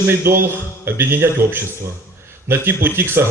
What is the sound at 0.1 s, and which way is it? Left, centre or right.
A man's voice, right.